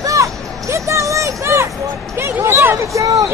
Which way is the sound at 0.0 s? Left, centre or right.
Right.